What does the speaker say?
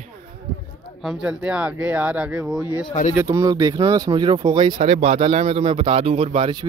हम चलते हैं आगे यार, आगे वो ये सारे जो तुम लोग देख रहे हो ना, समझ रहे हो फोगा, ये सारे बादल हैं। मैं तुम्हें बता दूं, और बारिश भी।